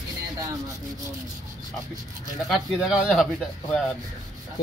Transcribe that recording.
නෑ තාම අපි ෆෝන් එක. අපි වෙන කට්ටිය දැකලා දැන් අපිට හොයාගන්න.